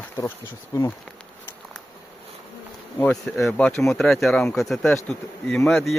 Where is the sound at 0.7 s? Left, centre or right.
Left.